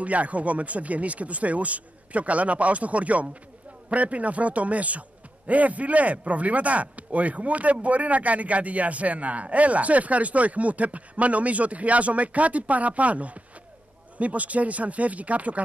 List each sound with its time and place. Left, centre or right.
0.0 s speech: right